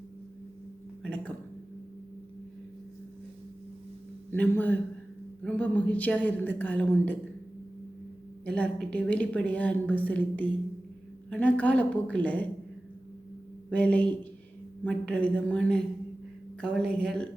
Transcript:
வணக்கம். நம்ம ரொம்ப மகிழ்ச்சியாக இருந்த காலம் உண்டு. எல்லார்கிட்டையும் வெளிப்படையாக அன்பு செலுத்தி, ஆனால் காலப்போக்கில் வேலை, மற்ற விதமான கவலைகள்.